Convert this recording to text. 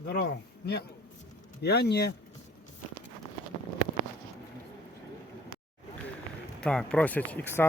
Здорово. Ні. Я не. Так, просять XR.